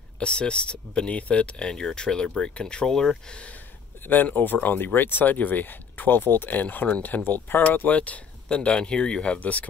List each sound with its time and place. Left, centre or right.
0.2 s speech: left
4.1 s speech: left